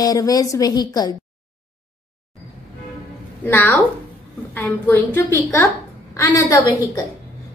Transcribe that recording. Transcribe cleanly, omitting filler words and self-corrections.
Airways vehicle. Now I am going to pick up another vehicle.